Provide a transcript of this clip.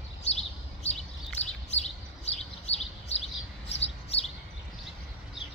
(no speech)